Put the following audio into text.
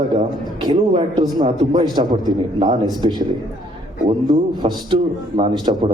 ಕೆಲವು ಆ್ಯಕ್ಟರ್ಸ್ನ ತುಂಬ ಇಷ್ಟಪಡ್ತೀನಿ ನಾನು. ಎಸ್ಪೆಷಲಿ ಒಂದು ಫಸ್ಟು ನಾನು ಇಷ್ಟಪಡೋದು.